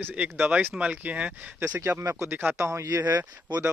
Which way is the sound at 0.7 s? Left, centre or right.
Right.